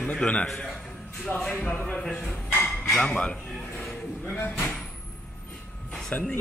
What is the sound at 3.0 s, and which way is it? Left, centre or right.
Speech, left.